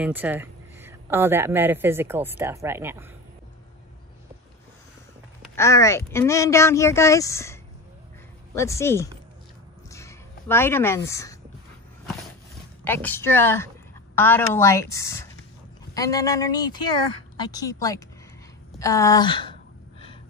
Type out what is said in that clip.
Into all that metaphysical stuff right now. All right, and then down here, guys, let's see. Vitamins, extra auto lights. And then underneath here, I keep like